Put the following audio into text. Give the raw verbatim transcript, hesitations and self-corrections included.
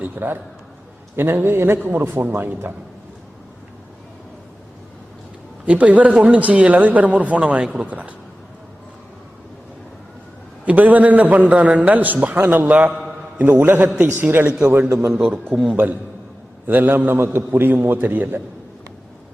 இருக்கிறார், எனவே எனக்கும் ஒரு ஃபோன் வாங்கித்தாங்க. இப்ப இவருக்கு ஒன்றும் செய்யலாத, இவரும் ஒரு ஃபோனை வாங்கி கொடுக்கிறார். இப்ப இவன் என்ன பண்றான் என்றால், சுப்ஹானல்லாஹ், இந்த உலகத்தை சீரழிக்க வேண்டும் என்ற ஒரு கும்பல். இதெல்லாம் நமக்கு புரியுமோ தெரியல.